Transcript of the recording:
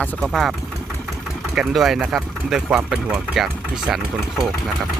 สุขภาพ กันด้วยนะครับ ด้วยความเป็นห่วงจากพี่สันคนโคกนะครับ